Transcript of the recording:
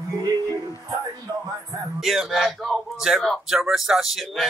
Yeah, man. Joburg South shit, man.